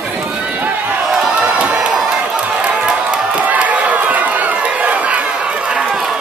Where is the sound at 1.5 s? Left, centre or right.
Right.